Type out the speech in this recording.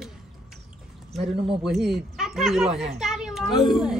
မ့ၢ်ဒုးနမိၢ်ပှ့ၤဟံၣ်လံလီၤညါ.